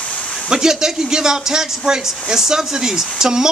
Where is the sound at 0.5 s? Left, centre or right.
Centre.